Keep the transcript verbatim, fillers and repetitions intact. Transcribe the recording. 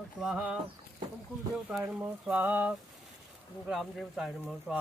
स्वाहा। ओम कुलदेवताय नमः स्वाहा। ओम ग्रामदेवताय नमः स्वाहा।